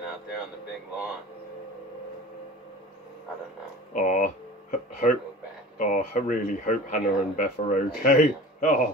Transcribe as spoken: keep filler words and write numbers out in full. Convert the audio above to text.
Out there on the big lawn. I don't know. Oh, hope. Oh, I really hope Hannah and Beth are okay. Oh.